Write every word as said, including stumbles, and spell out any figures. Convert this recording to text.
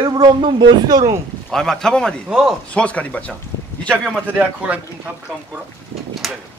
برام بازی دارم. آی مکتب آمدی؟ ساز کردی بچم. اینجا بیا من تا یک کورای بگم تا کم کورا.